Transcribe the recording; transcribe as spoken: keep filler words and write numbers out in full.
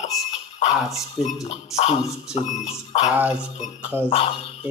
I spit the truth to these guys because.